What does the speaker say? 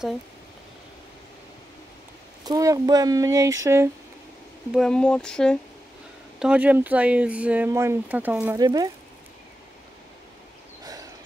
Tu jak byłem mniejszy, byłem młodszy, to chodziłem tutaj z moim tatą na ryby.